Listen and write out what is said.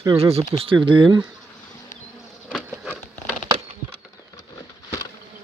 Я вже запустив дим.